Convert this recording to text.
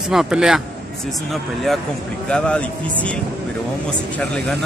Próxima pelea. Pues es una pelea complicada, difícil, pero vamos a echarle ganas.